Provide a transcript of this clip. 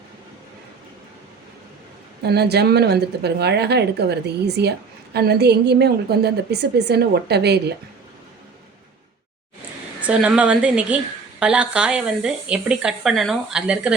நல்லா ஜம்முன்னு வந்துடுது பாருங்கள். அழகாக எடுக்க வருது ஈஸியாக. அண்ட் வந்து எங்கேயுமே உங்களுக்கு வந்து அந்த பிசு பிசுன்னு ஒட்டவே இல்லை. ஸோ நம்ம வந்து இன்றைக்கி பலாக்காயை வந்து எப்படி கட் பண்ணணும், அதில் இருக்கிற